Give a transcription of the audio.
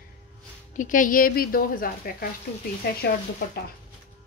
ठीक है, ये भी 2000 रुपये का 2 पीस है, शर्ट दुपट्टा।